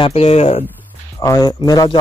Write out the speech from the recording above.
यहाँ पे मेरा जो।